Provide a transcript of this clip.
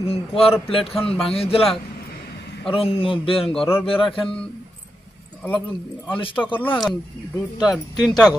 কুঁৱাৰ প্লেটখন ভাঙি দিলাক আৰু ঘৰৰ বেৰাখন অলপ অনিষ্ট কৰলাক। দুটা তিনিটা ঘৰ।